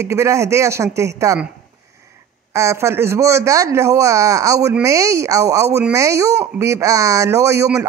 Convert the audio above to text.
تجيبي لها هدية عشان تهتم. فالأسبوع ده اللي هو أول ماي أو أول مايو بيبقى اللي هو يوم.